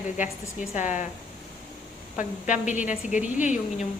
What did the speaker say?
Nagagastos nyo sa pagpambili ng sigarilyo, yung inyong